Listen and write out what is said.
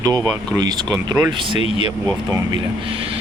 Чудова, круїз-контроль, все є у автомобіля.